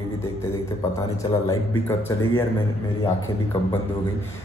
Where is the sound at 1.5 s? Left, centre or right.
Centre.